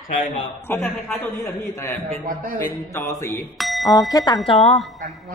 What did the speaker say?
ใช่ครับก็จะคล้ายๆตัวนี้แหละพี่แต่เป็นจอสี อ๋อ แค่ต่างจอ